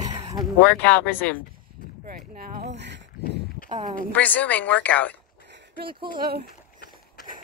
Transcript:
Workout resumed. Right now. Resuming workout. Really cool though.